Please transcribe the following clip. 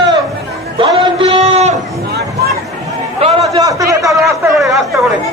Volunteer আস্তে করে, আস্তে করে, আস্তে করে।